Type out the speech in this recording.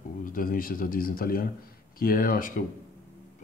Os desenhistas da Disney italiana, que é, eu acho que eu